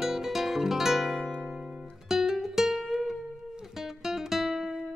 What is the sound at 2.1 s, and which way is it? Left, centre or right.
Music, centre.